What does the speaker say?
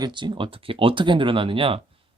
어떻게 늘어나느냐?